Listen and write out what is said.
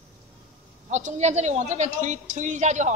好，中间这里往这边推推一下就好。